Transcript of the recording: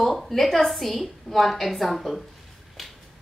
So let us see one example.